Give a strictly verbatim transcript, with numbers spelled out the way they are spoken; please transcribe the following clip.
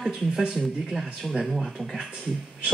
Que tu nous fasses une déclaration d'amour à ton quartier.